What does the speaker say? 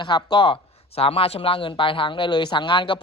นะครับ ก็สามารถชำระเงินปลายทางได้เลยสั่งงานกับ